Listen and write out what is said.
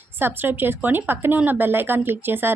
Subscribe చేసుకొని పక్కనే ఉన్న bell icon click చేశారు.